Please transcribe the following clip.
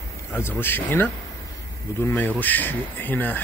عايز ارش هنا بدون ما يرش هنا.